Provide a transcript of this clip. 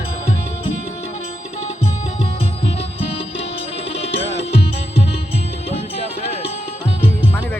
Money bag.